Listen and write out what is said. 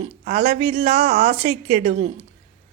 அளவில்லா ஆசை கெடும்.